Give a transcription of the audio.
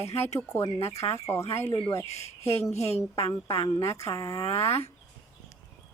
ให้ทุกคนนะคะ ขอให้รวยๆเฮงเฮงปังปังๆนะคะ